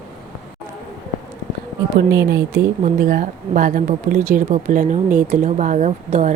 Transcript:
ఇప్పుడు నేనైతే ముందుగా బాదం పప్పులు, జీడిపప్పులను నేతిలో బాగా దోర.